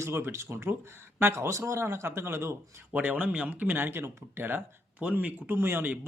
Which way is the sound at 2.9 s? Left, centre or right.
Right.